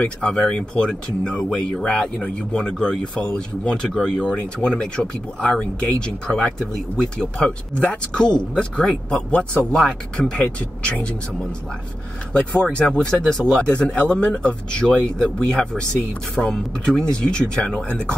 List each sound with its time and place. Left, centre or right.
0.2 s speech: centre
12.3 s speech: centre
13.6 s speech: centre